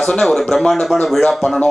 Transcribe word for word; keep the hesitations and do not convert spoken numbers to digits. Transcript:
சொன்னேன், ஒரு பிரம்மாண்டமான விழா பண்ணணும்.